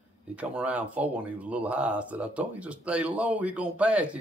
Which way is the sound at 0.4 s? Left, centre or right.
Centre.